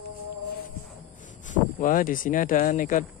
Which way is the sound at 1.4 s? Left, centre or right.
Left.